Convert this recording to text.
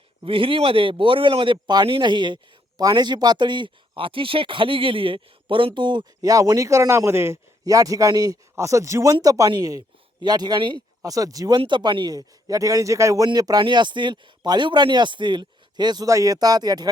विहिरीमध्ये, बोरवेलमध्ये पाणी नाही आहे. पाण्याची पातळी अतिशय खाली गेली आहे. परंतु या वनीकरणामध्ये या ठिकाणी असं जिवंत पाणी आहे. या ठिकाणी असं जिवंत पाणी आहे. या ठिकाणी जे काही वन्य प्राणी असतील, पाळीव प्राणी असतील, हे सुद्धा येतात या ठिकाणी.